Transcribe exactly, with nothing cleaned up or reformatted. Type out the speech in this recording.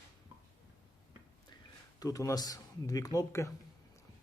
Тут у нас дві кнопки.